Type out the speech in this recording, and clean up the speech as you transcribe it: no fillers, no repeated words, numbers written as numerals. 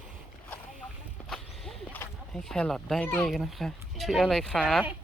ให้แครอทได้ด้วยนะคะ ชื่ออะไรคะ?